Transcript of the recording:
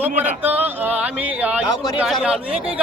तोपर्यंत आम्ही इथून गाडी हलवू एकही.